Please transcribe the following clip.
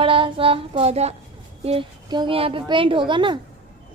बड़ा सा पौधा ये, क्योंकि यहाँ पे पेंट होगा ना।